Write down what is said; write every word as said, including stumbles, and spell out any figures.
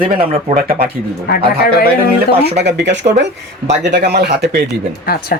দেবেন, আমরা প্রোডাক্টটা পাঠিয়ে দিব। আর আর ঢাকার বাইরে ঢাকার বাইরে নিলে ন্যূনতম? পাঁচশো টাকা বিকাশ করবেন, বাকি টাকা মাল হাতে পেয়ে দিবেন। আচ্ছা।